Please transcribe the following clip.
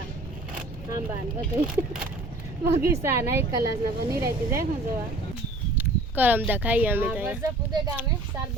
આંબા ને બધું બગીચા ને એક કલાક ના નિરાયતી જાય હું જોવા. કરમદા ખાઈએ અમે તો. બસ પૂગે ગામે.